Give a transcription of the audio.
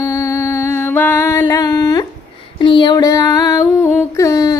वाला आणि एवढं आऊक.